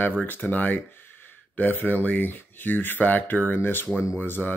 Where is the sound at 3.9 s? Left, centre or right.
Centre.